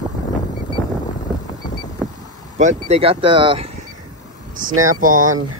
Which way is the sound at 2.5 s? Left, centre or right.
Right.